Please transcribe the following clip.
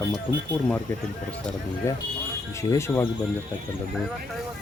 ನಮ್ಮ ತುಮಕೂರು ಮಾರ್ಕೆಟಿಂದ ತೋರಿಸ್ತಾ ಇರೋದು ನಿಮಗೆ ವಿಶೇಷವಾಗಿ ಬಂದಿರತಕ್ಕಂಥದ್ದು.